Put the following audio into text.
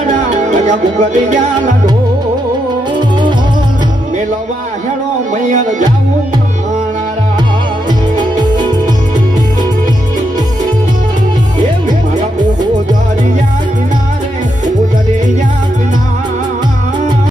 લાગ્યા ઘુઘરિયાના ઢોલ, મેલવા હેડો મૈયર જાવું માણારા. એ વિમાન ઊભું દરિયા કિનારે, ઊભું દરિયા કિનારે.